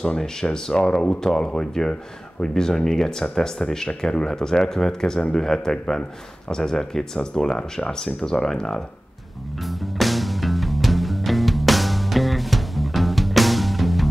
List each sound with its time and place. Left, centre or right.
0.2 s speech: centre
9.7 s music: centre